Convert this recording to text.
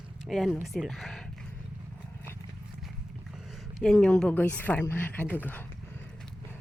Ayan o sila. Yan yung Bugoy's Farm, mga kadugo.